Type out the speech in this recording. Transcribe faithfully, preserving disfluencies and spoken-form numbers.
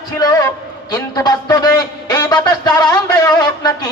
ছিল, কিন্তু বাস্তবে এই বাতাসটা আরামদায়ক নাকি?